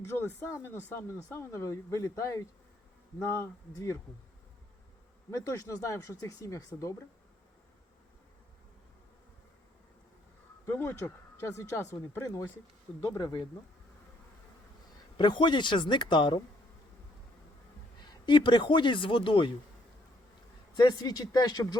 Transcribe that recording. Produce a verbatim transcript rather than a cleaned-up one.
Бджоли саме, саме, саме вилітають на двірку. Ми точно знаємо, що в цих сім'ях все добре. Пилочок час від часу вони приносять, тут добре видно. Приходять ще з нектаром і приходять з водою. Це свідчить те, що бджоли